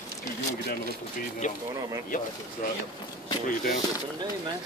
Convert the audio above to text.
You want to get down to look for the bead now? Yep. Going on, man? Yep. Yep. Bring it down. Day, man.